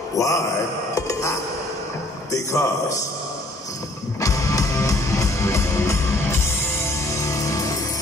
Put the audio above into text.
Why? Because.